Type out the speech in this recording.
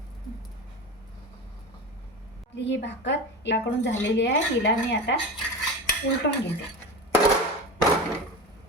आपली ही भाकर याकडून झालेली आहे, हिला मी आता उलटून घेते.